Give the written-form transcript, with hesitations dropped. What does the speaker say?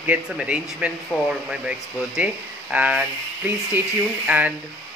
Get some arrangement for my wife's birthday, and please stay tuned and